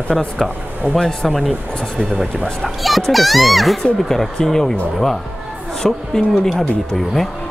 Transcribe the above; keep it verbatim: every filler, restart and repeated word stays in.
宝塚お林様に来させていただきました。こちらですね、月曜日から金曜日まではショッピングリハビリというね。